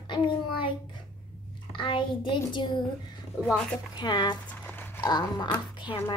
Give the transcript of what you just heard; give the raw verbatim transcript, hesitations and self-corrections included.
I mean, like, I did do lots of crafts um, off camera.